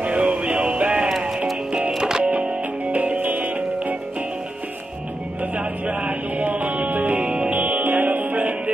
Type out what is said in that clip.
Over your back. 'Cause I tried to warn you, baby, that a friend.